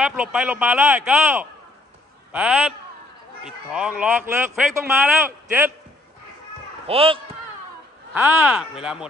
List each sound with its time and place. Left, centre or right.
0.0 s a man's voice: centre
6.9 s a man's voice: centre
8.1 s speech: centre